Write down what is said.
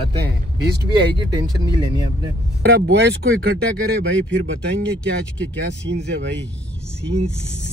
आते हैं, बीस्ट भी आएगी, टेंशन नहीं लेनी आपने। अब बॉयज को इकट्ठा करे भाई, फिर बताएंगे कि आज के क्या सीन्स है भाई। सीन्स।